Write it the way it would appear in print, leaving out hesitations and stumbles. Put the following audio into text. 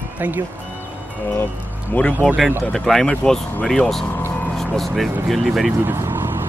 Thank you. More important, the climate was very awesome. It was really very beautiful.